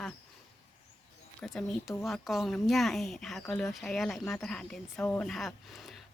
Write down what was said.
ก็จะมีตัวกรองน้ำยาแอร์นะคะ ก็เลือกใช้อะไหล่มาตรฐานเดนโซนะคะ